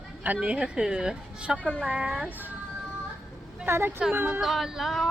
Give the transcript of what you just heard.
อันนี้ก็คือช็อกโกแลต ตาดากิ มา มาก่อนแล้ว